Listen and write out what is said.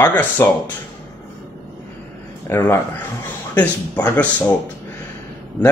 Bugger salt. And I'm like, what is bugger salt?